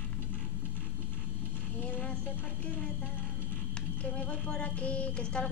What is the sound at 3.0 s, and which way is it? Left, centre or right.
Music, left.